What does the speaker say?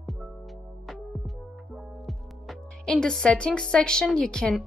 In the settings section, you can